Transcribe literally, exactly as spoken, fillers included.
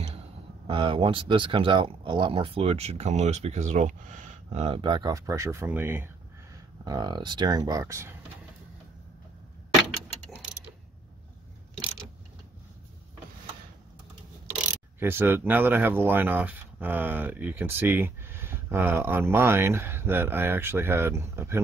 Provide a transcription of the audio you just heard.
Uh, once this comes out, a lot more fluid should come loose because it'll uh, back off pressure from the uh, steering box. Okay, so now that I have the line off, uh, you can see uh, on mine that I actually had a pin.